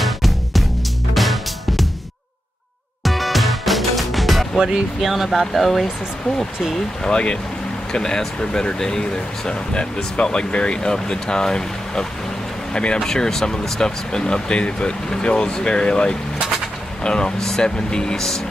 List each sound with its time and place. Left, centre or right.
0.0 s music: centre
3.0 s music: centre
4.6 s speech: centre
7.1 s speech: left
13.0 s speech: centre